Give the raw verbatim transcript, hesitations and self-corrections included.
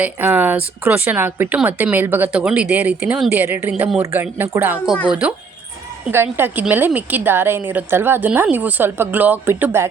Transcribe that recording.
ಕ್ರೋಶನ ಹಾಕ್ಬಿಟ್ಟು ಮತ್ತೆ ಮೇಲ್ಭಾಗ ತೊಗೊಂಡು ಇದೇ ರೀತಿಯೇ ಒಂದು ಎರಡರಿಂದ ಮೂರು ಗಂಟನ್ನ ಕೂಡ ಹಾಕೋಬೋದು. ಗಂಟು ಹಾಕಿದ್ಮೇಲೆ ಮಿಕ್ಕಿದ ದಾರ ಏನಿರುತ್ತಲ್ವ, ಅದನ್ನು ನೀವು ಸ್ವಲ್ಪ ಗ್ಲೋ ಹಾಕ್ಬಿಟ್ಟು ಬ್ಯಾಕ್.